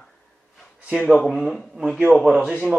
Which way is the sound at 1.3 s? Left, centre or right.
Centre.